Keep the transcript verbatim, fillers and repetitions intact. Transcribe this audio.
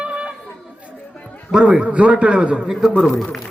बरोबर आहे, जोरात टाळ्या वाजवा, एकदम बरोबर आहे.